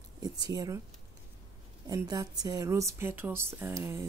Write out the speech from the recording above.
It's yellow, and that rose petals.